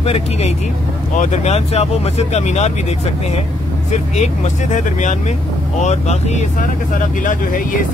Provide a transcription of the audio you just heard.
में रखी गई थी और दरमियान से आप वो मस्जिद का मीनार भी देख सकते हैं। सिर्फ एक मस्जिद है दरमियान में और बाकी ये सारा का सारा किला जो है ये।